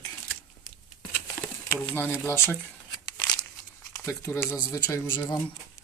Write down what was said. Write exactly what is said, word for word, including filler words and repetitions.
Porównanie blaszek. Te, które zazwyczaj używam.